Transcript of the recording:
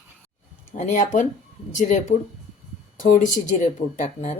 आणि आपण जिरेपूड, थोडीशी जिरेपूड टाकणार.